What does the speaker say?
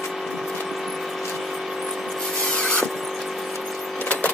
(no speech)